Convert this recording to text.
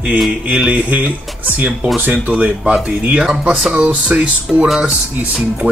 LG 100% de batería. Han pasado 6 horas y 50.